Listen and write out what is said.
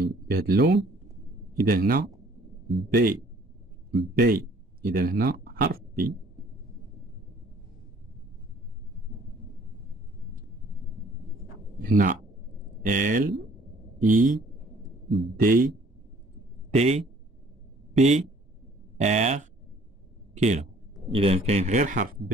بهذا اللون. إذا هنا B B، إذا هنا حرف B. هنا L I D T P R كيلو. إذا كاين غير حرف.